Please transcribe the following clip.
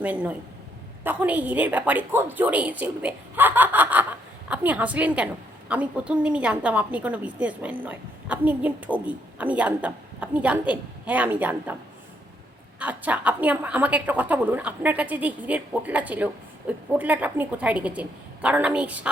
নই। তখন এই হীরের ব্যাপারে খুব জোরে হেসে উঠবে। আপনি হাসলেন কেন? আমি প্রথম দিনই জানতাম আপনি কোনো বিজনেসম্যান নয়, আপনি একজন ঠগি। আমি জানতাম। আপনি জানতেন? হ্যাঁ, আমি জানতাম। আচ্ছা, আপনি আমাকে একটা কথা বলুন, আপনার কাছে যে হীরের পোটলা ছিল, ওই পোটলাটা আপনি কোথায় রেখেছেন? কারণ আমি।